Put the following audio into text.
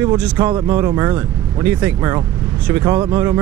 We'll just call it Moto Merlin. What do you think, Merle? Should we call it Moto Merlin?